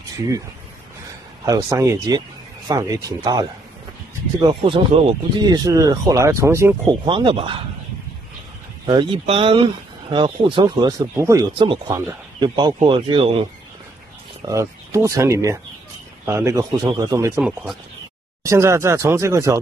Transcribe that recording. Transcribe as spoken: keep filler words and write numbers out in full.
区域，还有商业街，范围挺大的。这个护城河我估计是后来重新扩宽的吧。呃，一般呃护城河是不会有这么宽的，就包括这种呃都城里面啊，那个护城河都没这么宽。现在再从这个角度。